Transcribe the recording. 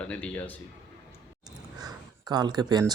দিয়ে আসি। কালকে।